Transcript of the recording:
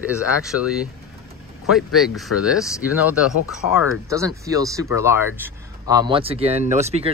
Is actually quite big for this, even though the whole car doesn't feel super large. Once again, no speakers.